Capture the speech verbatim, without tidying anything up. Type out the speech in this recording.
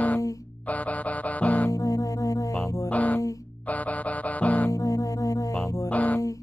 (no speech)